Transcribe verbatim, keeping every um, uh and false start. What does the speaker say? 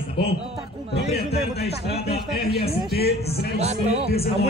Tá bom? Proprietário da estrada R S T zero C dezenove.